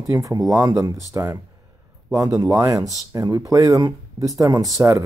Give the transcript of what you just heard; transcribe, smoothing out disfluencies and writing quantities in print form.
Team from London this time, London Lions, and we play them this time on Saturday.